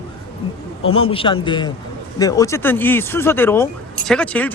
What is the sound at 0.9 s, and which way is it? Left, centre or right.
Speech, centre.